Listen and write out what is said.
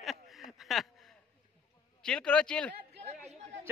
Chill करो, chill.